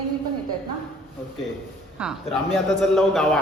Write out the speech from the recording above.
पण येत आहेत ना. ओके. हां. तर आम्ही आता चाललो गावात.